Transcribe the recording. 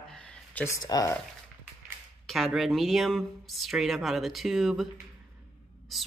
Just cad red medium straight up out of the tube.